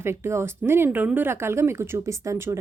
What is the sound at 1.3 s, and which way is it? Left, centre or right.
Speech, right.